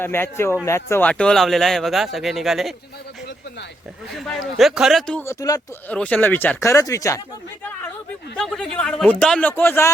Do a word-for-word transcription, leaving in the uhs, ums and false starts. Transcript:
मॅचचे मॅचचं वाटोळं लावलेलं आहे बघा, सगळे निघाले. हे खरं तू तुला तू- रोशनला विचार, खरंच विचार. मुद्दाम नको जा.